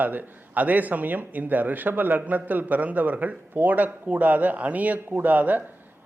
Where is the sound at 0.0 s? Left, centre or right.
Right.